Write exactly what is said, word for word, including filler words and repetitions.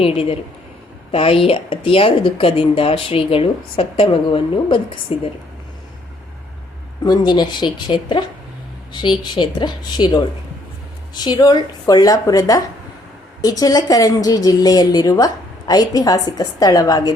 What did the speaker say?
ನೀಡಿದರು. ತಾಯಿಯ ಅತಿಯಾದ ದುಃಖದಿಂದ ಶ್ರೀಗಳು ಸತ್ತ ಮಗುವನ್ನು ಬದುಕಿಸಿದರು. ಮುಂದಿನ ಶ್ರೀ ಕ್ಷೇತ್ರ ಶ್ರೀ ಕ್ಷೇತ್ರ ಶಿರೋಳ್. ಶಿರೋಳ್ ಕೊಳ್ಳಾಪುರದ ಇಚಲಕರಂಜಿ ಜಿಲ್ಲೆಯಲ್ಲಿರುವ ಐತಿಹಾಸಿಕ ಸ್ಥಳವಾಗಿದೆ.